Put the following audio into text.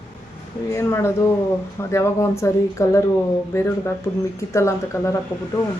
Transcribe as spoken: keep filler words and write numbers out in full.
ಏನು ಮಾಡೋದು, ಅದು ಯಾವಾಗ ಒಂದು ಸಾರಿ ಕಲರು ಬೇರೆಯವ್ರಿಗೆ ಹಾಕ್ಬಿಟ್ಟು ಮಿಕ್ಕಿತ್ತಲ್ಲ ಅಂತ ಕಲರ್ ಹಾಕ್ಕೊಬಿಟ್ಟು.